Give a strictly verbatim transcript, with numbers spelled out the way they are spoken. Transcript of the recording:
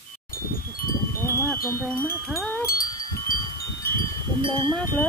ลมแรงมากลมแรงมากครับ ลมแรงมากเล